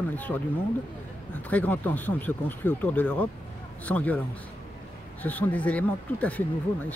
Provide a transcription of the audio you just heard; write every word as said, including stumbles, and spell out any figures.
Dans l'histoire du monde, un très grand ensemble se construit autour de l'Europe sans violence. Ce sont des éléments tout à fait nouveaux dans l'histoire.